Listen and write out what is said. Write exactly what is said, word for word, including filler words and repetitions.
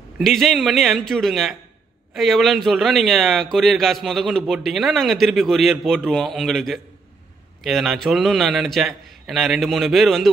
Design பண்ணி அனுப்பிச்சி விடுங்க. எவ்வளோன்னு சொல்கிறோம், நீங்கள் கொரியர் காசு முத கொண்டு போட்டிங்கன்னா நாங்கள் திருப்பி கொரியர் போட்டுருவோம் உங்களுக்கு. இதை நான் சொல்லணும்னு நான் நினச்சேன். ஏன்னா ரெண்டு மூணு பேர் வந்து.